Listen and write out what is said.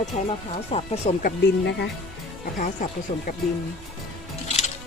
ใช้มะพร้าวสับผสมกับดินนะคะมะพร้าวสับผสมกับดิน